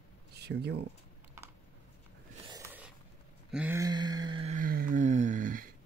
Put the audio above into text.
修行。